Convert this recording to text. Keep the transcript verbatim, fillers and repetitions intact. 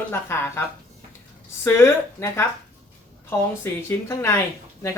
ลดราคาครับ ซื้อนะครับ ทองสี่ชิ้นข้างในนะ